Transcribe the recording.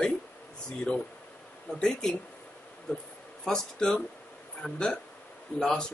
0. Now taking the first term and the last